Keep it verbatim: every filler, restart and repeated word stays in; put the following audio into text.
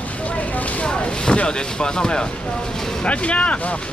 这后一个一百创了。来边啊！